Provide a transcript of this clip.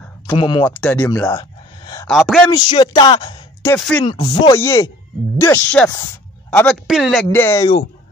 Pou moman w ap tande m la. Apre misye ta te fin voye 2 chèf avèk pil nèg dèyè yo.